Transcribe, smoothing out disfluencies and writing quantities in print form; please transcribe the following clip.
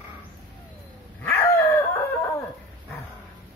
(no speech)